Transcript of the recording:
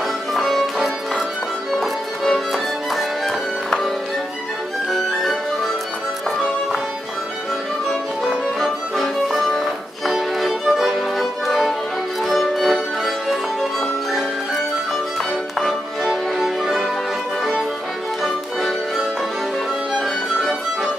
(no speech)